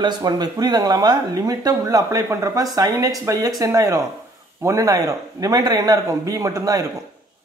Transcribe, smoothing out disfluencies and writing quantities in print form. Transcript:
Plus 1 by, புரியுதுங்களாமா? லிமிட்டை உள்ள apply பண்ணுறப்ப sine x by X என்ன ஆயிரும்? ஒன்றுன்னு ஆயிரும். ரிமைண்டர் என்ன இருக்கும்? பி மட்டும்தான் இருக்கும்.